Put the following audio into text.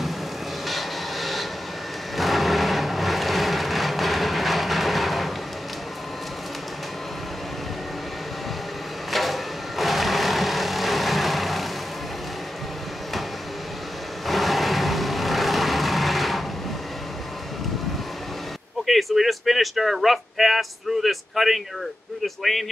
Okay, so we just finished our rough pass through this cutting, or through this lane.